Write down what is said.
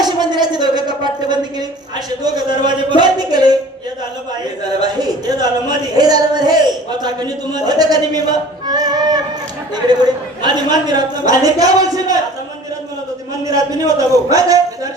अशी मंदिराचे दोघे कपाट बंद केले. असे दोघे दरवाजे बंद केले. हे झालं बाहेर. हे झालं बाहेर. हे झालं मध्ये. हे झालं मध्ये. होता का नाही तुम्हाला? होतं का नाही मी मग इकडे कुठे? माझी मंदिरात. माझे काय बोलशील मग? आता मंदिरात म्हणत होते, मंदिरात बी नाही होता भाऊ. मग? मी.